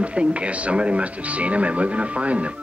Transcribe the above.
Think. Yes, somebody must have seen him, and we're going to find them.